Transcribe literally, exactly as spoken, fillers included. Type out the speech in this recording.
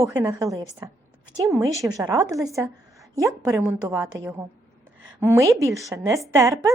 Трохи нахилився. Втім, миші вже радилися, як поремонтувати його. Ми більше не стерпимо.